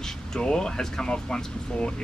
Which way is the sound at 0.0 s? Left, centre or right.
Centre.